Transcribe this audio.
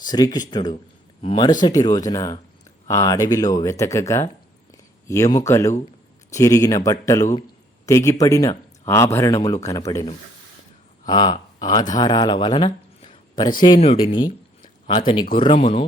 శ్రీకృష్ణుడు మరుసటి రోజున ఆ అడవిలో వెతకగా ఎముకలు, చిరిగిన బట్టలు, తెగిపడిన ఆభరణములు కనపడెను. ఆ ఆధారాల వలన ప్రసేనుడిని, అతని గుర్రమును